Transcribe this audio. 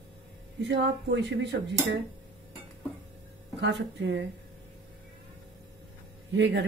इसे आप कोई सी भी सब्जी से खा सकते हैं। ये घर।